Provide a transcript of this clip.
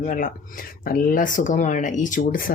വെള്ളം. നല്ല സുഖമാണ് ഈ ചൂട്.